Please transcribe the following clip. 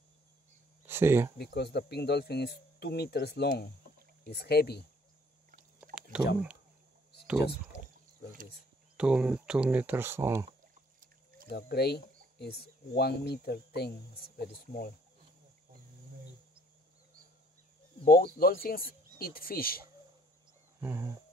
See. Because the pink dolphin is 2 meters long. It's heavy to jump. Just like this. 2 meters long. The gray is 1 meter 10, it's very small. Both dolphins eat fish.